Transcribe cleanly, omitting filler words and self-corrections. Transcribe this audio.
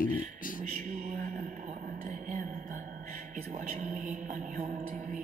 You wish you were important to him, but he's watching me on your TV.